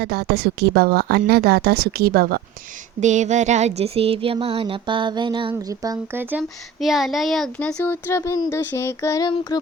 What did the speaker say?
Annadata Sukhibhava, Annadata Sukhibhava. దేవరాజ్య సేవ్యమాన పావనాంఘ్రి Pankajam వ్యాలయజ్ఞసూత్రబిందుశేఖరం.